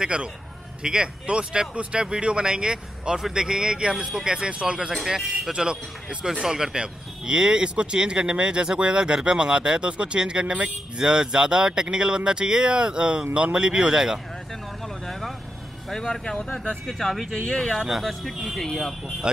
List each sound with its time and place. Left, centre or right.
0.0 s speech: right
3.2 s a man's voice: centre
3.4 s speech: right
4.9 s speech: centre
5.5 s speech: centre
15.0 s vehicle: centre
15.9 s speech: centre
17.5 s speech: left
17.8 s speech: centre
18.6 s speech: centre